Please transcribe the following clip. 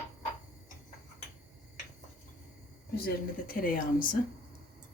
Üzerine de tereyağımızı.